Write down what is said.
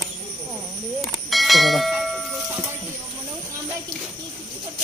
আমরা কিন্তু।